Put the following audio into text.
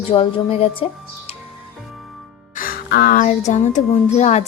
জল জমে গেছে। আর জানো তো বন্ধুরা, আজ।